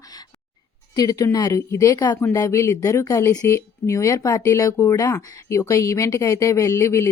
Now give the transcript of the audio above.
తిడుతున్నారు. ఇదే కాకుండా వీళ్ళిద్దరూ కలిసి న్యూ ఇయర్ పార్టీలో కూడా ఒక ఈవెంట్కి అయితే వెళ్ళి.